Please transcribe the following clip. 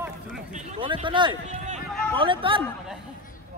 Cố lên Tuấn ơi. Cố lên Tuấn.